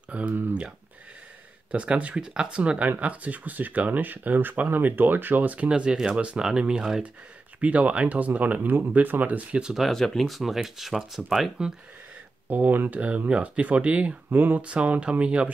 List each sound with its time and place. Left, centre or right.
0.3 s speech: right
1.7 s speech: right
5.7 s speech: centre
9.8 s speech: centre
12.4 s speech: right
14.3 s speech: right
14.6 s speech: right